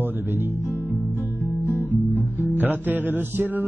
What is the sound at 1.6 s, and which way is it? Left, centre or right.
Guitar, left.